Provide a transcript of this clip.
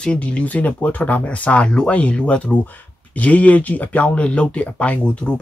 စင်းဒီလူစင်းနဲ့ပွဲထွက်တာမဲ့အစားလိုအပ်ရင်လိုအပ်သလိုရေးရဲကြီးအပြောင်းလဲလုပ်တဲ့အပိုင်းကိုသူတို့